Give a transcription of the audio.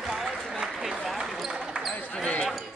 College and then came back. Nice to meet.